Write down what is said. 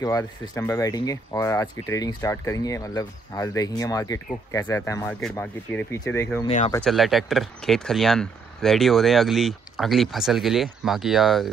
के बाद सिस्टम पे बैठेंगे और आज की ट्रेडिंग स्टार्ट करेंगे। मतलब आज देखेंगे मार्केट को कैसा रहता है मार्केट। बाकी तेरे पीछे देख रहे होंगे यहाँ पर चल रहा है ट्रैक्टर, खेत खलियान रेडी हो रहे हैं अगली फसल के लिए। बाकी यार।